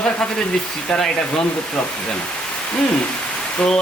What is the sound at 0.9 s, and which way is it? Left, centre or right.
Speech, centre.